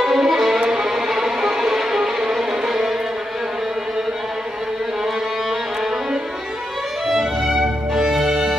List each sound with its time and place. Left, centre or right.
0.0 s music: centre
7.1 s music: centre